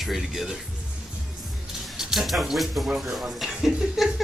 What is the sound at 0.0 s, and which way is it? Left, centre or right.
Speech, centre.